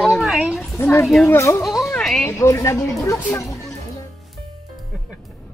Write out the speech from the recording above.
Oo nga eh, May bunga, oh. Oo nga eh. Nabubulok lang.